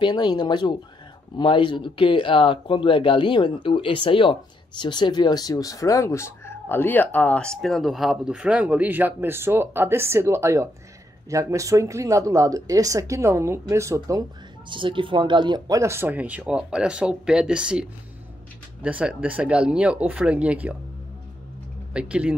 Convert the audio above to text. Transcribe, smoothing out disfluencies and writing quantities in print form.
penas ainda, mas do que quando é galinho, esse aí, ó, se você ver assim, os frangos, ali as penas do rabo do frango ali já começou a descer do, aí, ó, já começou a inclinar do lado. Esse aqui não começou. Então, se isso aqui for uma galinha, olha só, gente, ó, olha só o pé dessa galinha ou franguinho aqui, ó. Olha que lindo.